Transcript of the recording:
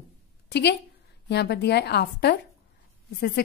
ठीक है, यहाँ पर दिया है आफ्टर, इसे।